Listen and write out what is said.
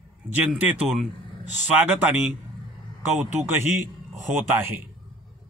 जनतेतून स्वागत आणि कौतुकही होत आहे.